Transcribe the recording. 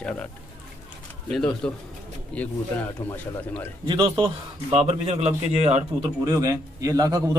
4 8। नहीं दोस्तों, ये कबूतर हैं आठों माशाल्लाह से हमारे। जी दोस्तों, बाबर पिजन क्लब के ये 8 कबूतर पूरे हो गए हैं। ये लाखा कबूतर।